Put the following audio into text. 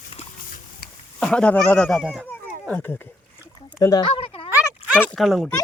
അതാ അതാ അതാ അതാ അതാ. Okay okay. എന്താ കണ്ണൻകുട്ടി.